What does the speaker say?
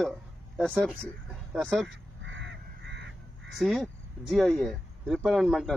SFCGIA repair and maintenance.